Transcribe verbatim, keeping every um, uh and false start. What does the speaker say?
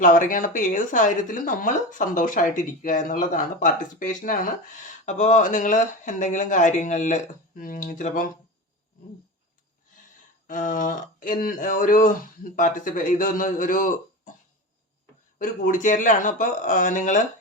Flowering ആണ്. അപ്പോൾ ഏത് സാഹചര്യത്തിലും നമ്മൾ സന്തോഷമായിട്ടിരിക്കുക എന്നുള്ളതാണ്, പാർട്ടിസിപ്പേഷനാണ്. അപ്പോൾ നിങ്ങൾ എന്തെങ്കിലും കാര്യങ്ങളിൽ ചിലപ്പം ഒരു പാർട്ടിസിപ്പേ ഇതൊന്ന് ഒരു ഒരു കൂടിച്ചേരലാണ്. അപ്പോൾ നിങ്ങൾ.